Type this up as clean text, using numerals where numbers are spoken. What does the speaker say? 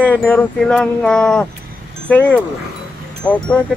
Meron silang sale or 20.